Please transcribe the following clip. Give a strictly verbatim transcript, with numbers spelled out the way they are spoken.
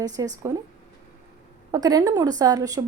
వేసేసుకొని ఒక రెండు మూడు సార్లు శుభ్రంగా.